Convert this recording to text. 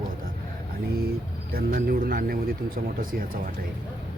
होता आणि त्यांना निवडून आणण्यामध्ये तुमचा मोठा सिंहाचा वाटा आहे.